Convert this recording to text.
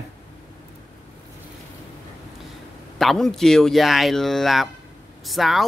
Tổng chiều dài là 6.